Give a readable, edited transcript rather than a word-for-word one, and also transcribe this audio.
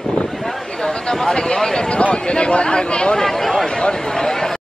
Nosotros hemos seguido. No, yo digo algodones, no, algodones.